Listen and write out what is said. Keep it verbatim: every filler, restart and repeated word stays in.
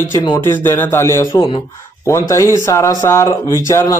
Notice देण्यात आली असून कोणताही सारासार विचारणा.